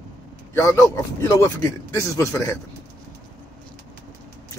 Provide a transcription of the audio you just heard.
Y'all know, you know what, forget it. This is what's gonna happen.